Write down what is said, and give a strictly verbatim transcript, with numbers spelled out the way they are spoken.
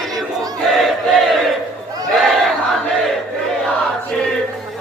মুখেতে।